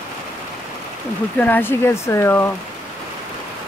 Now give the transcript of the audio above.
좀 불편하시겠어요.